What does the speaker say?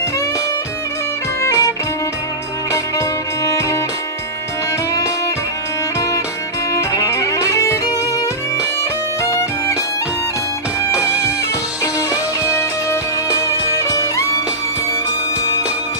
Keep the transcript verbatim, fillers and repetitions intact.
(no speech)